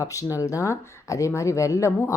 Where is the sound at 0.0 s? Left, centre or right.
Left.